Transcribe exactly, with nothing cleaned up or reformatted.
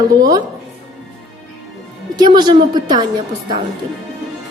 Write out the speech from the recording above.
Яке можемо питання поставити?